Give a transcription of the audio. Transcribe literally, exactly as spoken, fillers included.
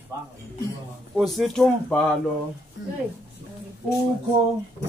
Usithi umbhalo ukho.